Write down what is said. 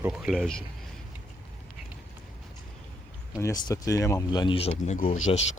Prochlerzy. No niestety nie mam dla niej żadnego orzeszka.